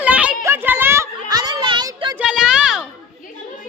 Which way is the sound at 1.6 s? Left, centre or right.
Right.